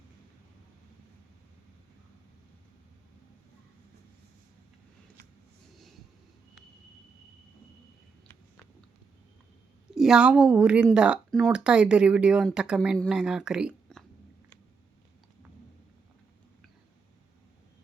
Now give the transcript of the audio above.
ಯಾವ ಊರಿಂದ ನೋಡ್ತಾ ಇದ್ದೀರಿ ವಿಡಿಯೋ ಅಂತ ಕಮೆಂಟ್ನಾಗ ಹಾಕ್ರಿ.